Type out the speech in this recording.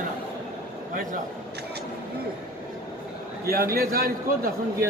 भाई साहब, ये अगले साल इसको दफन किया।